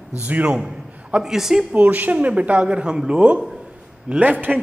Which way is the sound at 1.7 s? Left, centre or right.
Right.